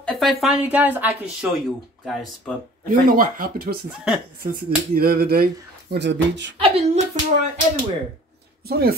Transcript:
If I find it, guys, I can show you guys. But you don't know what happened to us since the other day we went to the beach. I've been looking for it everywhere. It's only a